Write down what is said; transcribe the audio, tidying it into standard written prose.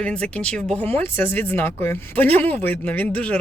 Він закінчив Богомольця з відзнакою. По ньому видно, він дуже.